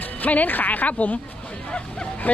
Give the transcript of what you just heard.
ไม่เน้นขายครับผม